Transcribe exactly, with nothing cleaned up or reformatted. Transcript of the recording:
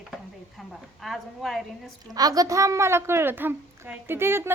थांबा थांबा, अजून वायरी निसटून. अगं थांब, मला कळलं, थांब. काय? ते त्याच्यातनं.